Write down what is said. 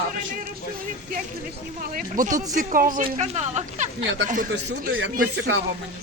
Чоловік 5 мене знімала. Я Бо тут цікаво. Каналах. Ні, так тут усюди, якби цікаво мені.